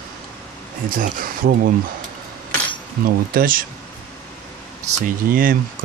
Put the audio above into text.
Итак, пробуем новый тач. Соединяем.